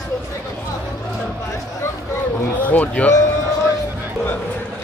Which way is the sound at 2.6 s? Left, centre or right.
Left.